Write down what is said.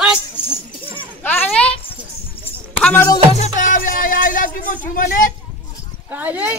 अरे हमारा उधर से I love you को चुमा ले। काय रे?